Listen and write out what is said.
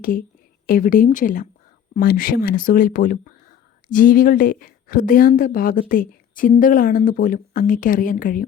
എവിടെയും ചെല്ലാം. മനുഷ്യ മനസ്സുകളിൽ പോലും ജീവികളുടെ ഹൃദയാന്ത ഭാഗത്തെ ചിന്തകളാണെന്ന് പോലും അങ്ങയ്ക്ക് അറിയാൻ കഴിയും.